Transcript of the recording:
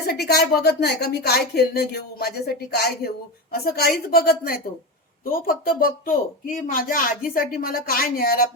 साठी काय बघत नाही का मी काय खेळणं घेऊ, माझ्यासाठी काय घेऊ, असं काहीच बघत नाही तो. तो फक्त बघतो की माझ्या आजीसाठी मला काय न्यायला.